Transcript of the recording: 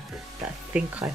that I think I